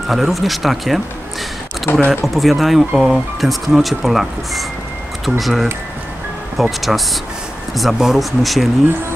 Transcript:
Ale również takie, które opowiadają o tęsknocie Polaków, którzy podczas zaborów musieli